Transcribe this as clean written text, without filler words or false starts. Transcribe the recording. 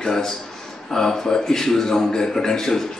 Because of issues around their credentials.